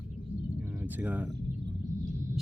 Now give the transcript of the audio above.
제가.